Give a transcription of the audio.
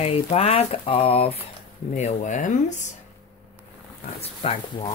A bag of mealworms. That's bag one.